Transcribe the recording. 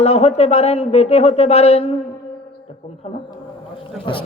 হতে পারেন, বেটে হতে পারেন। এটা কোন থানা?